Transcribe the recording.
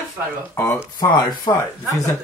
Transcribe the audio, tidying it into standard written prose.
Ja, farfar. Det finns en